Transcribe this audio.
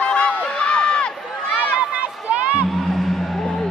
Ayo Mas Dek.